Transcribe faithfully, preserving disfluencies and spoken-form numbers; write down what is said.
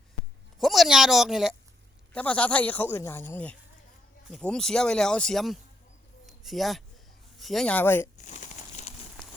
ผมเอื้อนหญ้าดอกนี่แหละ แต่ภาษาไทยเขาเอื้อนหญ้าหยังเนี่ย นี่ผมเสียไว้แล้วเอาเสียม เสีย เสียหญ้าไว้